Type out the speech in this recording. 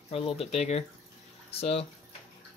Or a little bit bigger. So.